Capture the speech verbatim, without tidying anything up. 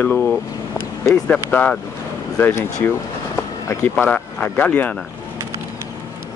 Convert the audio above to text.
Pelo ex-deputado Zé Gentil, aqui para a Galiana.